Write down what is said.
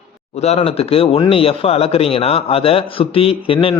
உதாரணத்துக்கு 1F அளக்குறீங்கன்னா அதை சுற்றி என்னென்ன